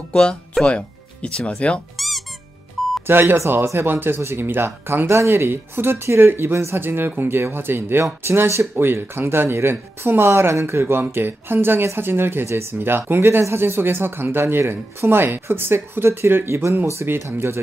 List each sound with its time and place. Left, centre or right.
0.1 s speech: centre
2.0 s squeak: centre
3.1 s speech: right